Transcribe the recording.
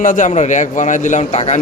না যে আমরা র্যাক বানাই দিলাম, টাকা।